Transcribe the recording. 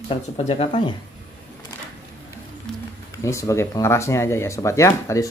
Super Jakartanya. Ini sebagai pengerasnya aja ya sobat ya. Tadi.